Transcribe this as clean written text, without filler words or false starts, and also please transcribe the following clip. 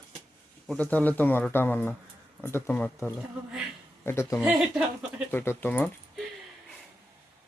ওটা তাহলে তোমার, ওটা আমার না, ওটা তোমার তাহলে, এটা তোমার, তো এটা তোমার।